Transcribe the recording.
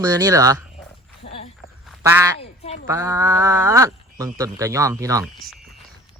มือนี่เหรอ ปลา ใช่ ปลาเบื้องต้นกระย่อมพี่น้อง